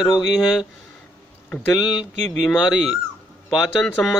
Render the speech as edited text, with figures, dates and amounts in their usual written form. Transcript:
रोगी हैं, दिल की बीमारी, पाचन संबंधी।